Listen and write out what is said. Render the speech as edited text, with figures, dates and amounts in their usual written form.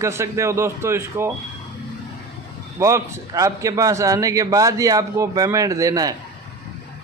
कर सकते हो दोस्तों इसको। बॉक्स आपके पास आने के बाद ही आपको पेमेंट देना है।